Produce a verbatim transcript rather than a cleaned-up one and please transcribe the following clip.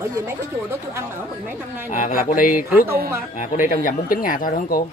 Bởi vì mấy cái chùa đó tôi ăn ở mười mấy năm nay. À là cô đi trước, à, cô đi trong vòng bốn mươi chín ngày thôi đúng không cô?